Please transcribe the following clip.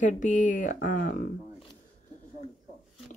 Could be.